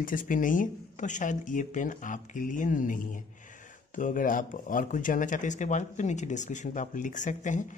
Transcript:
दिलचस्पी नहीं है तो शायद ये पेन आपके लिए नहीं है। तो अगर आप और कुछ जानना चाहते हैं इसके बारे में तो नीचे डिस्क्रिप्शन पर आप लिख सकते हैं।